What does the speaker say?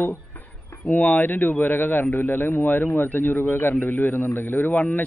3000 രൂപ വരെയൊക്കെ current bill, അല്ലെങ്കിൽ 3000 3500 രൂപ കറണ്ട് ബില്ല് വരുന്നുണ്ടെങ്കിൽ ഒരു 1.